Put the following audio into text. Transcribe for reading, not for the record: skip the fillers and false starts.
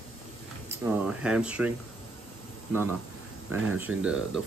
Hamstring. No, not hamstring. The